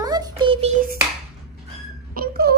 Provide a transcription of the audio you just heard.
Morning, babies. 아이고.